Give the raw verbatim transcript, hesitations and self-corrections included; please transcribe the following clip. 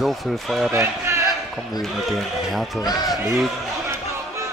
So viel Feuer drin. Kommen wir mit den härteren Schlägen.